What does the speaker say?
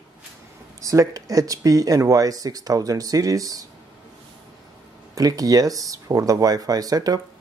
Select HP Envy 6000 series. Click yes for the Wi-Fi setup.